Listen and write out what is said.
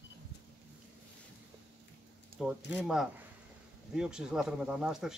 Το τμήμα δίωξης λαθρομετανάστευσης.